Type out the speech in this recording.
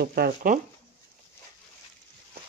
சூப்பராக இருக்கும்.